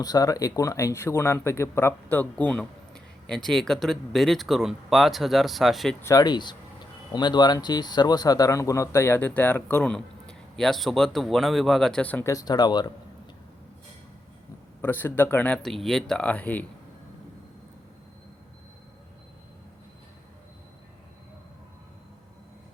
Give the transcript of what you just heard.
नुसार एकूण 80 गुणांपैकी प्राप्त गुण यांची एकत्रित बेरीज करून 5640 उमेदवारांची सर्वसाधारण गुणवत्ता यादी तयार करून यासोबत वन विभागाच्या संकेतस्थळावर प्रसिद्ध करण्यात येत आहे.